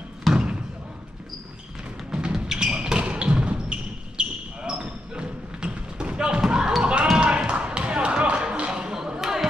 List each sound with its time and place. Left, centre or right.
0.3 s basketball bounce: centre
2.3 s music: centre
3.1 s basketball bounce: right
6.8 s basketball bounce: right
7.2 s tap: right
7.5 s a sound: right; by 9.5 s centre